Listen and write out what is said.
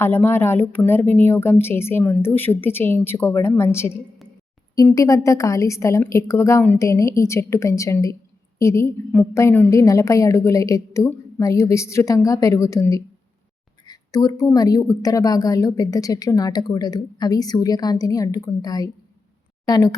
అలమారాలు పునర్వినియోగం చేసే ముందు శుద్ధి చేయించుకోవడం మంచిది. ఇంటి వద్ద ఖాళీ స్థలం ఎక్కువగా ఉంటేనే ఈ చెట్టు పెంచండి. ఇది 30 నుండి 40 అడుగుల ఎత్తు మరియు విస్తృతంగా పెరుగుతుంది. తూర్పు మరియు ఉత్తర భాగాల్లో పెద్ద చెట్లు నాటకూడదు. అవి సూర్యకాంతిని అడ్డుకుంటాయి. కనుక.